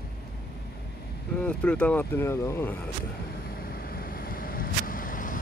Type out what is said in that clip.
Jag sprutar vatten hela dagen här.